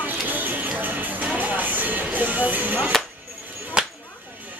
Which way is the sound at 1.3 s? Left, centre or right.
Right.